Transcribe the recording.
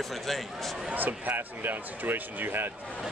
Different things. Some passing down situations you had.